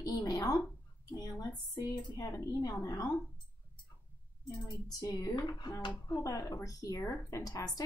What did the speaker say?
Email. And let's see if we have an email now. And we do. And I will pull that over here. Fantastic.